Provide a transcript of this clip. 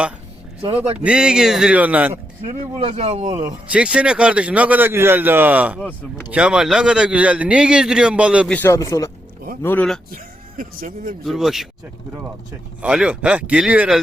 Sana tak. Niye gezdiriyorsun lan? Seni bulacağım oğlum. Çeksene kardeşim, ne kadar güzeldi ha. Nasıl bu? Kemal ne kadar güzeldi. Niye gezdiriyorsun balığı bir sağa bir sola? Ne oluyor lan? Senin de mi? Dur bakayım. Çek Birol abi çek. Alo. Heh, geliyor herhalde.